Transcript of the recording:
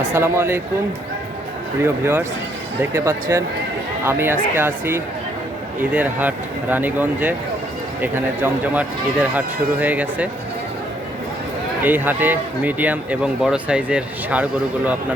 আসসালামু আলাইকুম প্রিয় ভিউয়ার্স, দেখতে পাচ্ছেন আমি আজকে আছি ঈদের হাট রানীগঞ্জে। এখানে জমজমাট ঈদের হাট শুরু হয়ে গেছে। এই হাটে মিডিয়াম এবং বড় সাইজের ষাঁড় গরুগুলো আপনারা।